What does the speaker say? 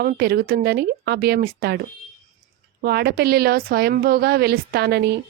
పెరుగుతుందని అభయమిస్తాడు. వాడపల్లిలో స్వయంభూగా వెలుస్తానని.